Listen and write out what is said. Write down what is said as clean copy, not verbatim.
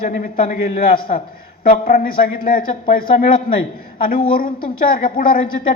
निमित्ताने गेलेले असतात. डॉक्टरांनी सांगितलं याच्यात पैसा मिळत नाही आणि वरून तुमच्यासारख्या पुढाऱ्यांचे त्या.